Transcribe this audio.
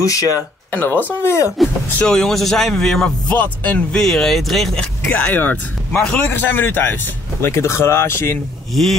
Douchen. En dat was hem weer. Zo jongens, daar zijn we weer. Maar wat een weer, hè. Het regent echt keihard. Maar gelukkig zijn we nu thuis. Lekker de garage in.